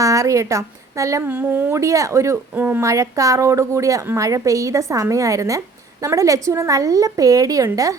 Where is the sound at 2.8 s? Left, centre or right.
Right.